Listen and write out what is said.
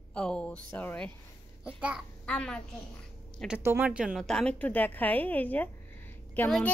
ও sorry, এটা আমার জন্য। এটা তোমার জন্য। তো আমি একটু দেখাই এই যে কেমন।